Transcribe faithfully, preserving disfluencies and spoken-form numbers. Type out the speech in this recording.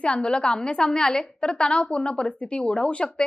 आंदोलक आमने सामने आले तर तणावपूर्ण परिस्थिती ओढावू शकते.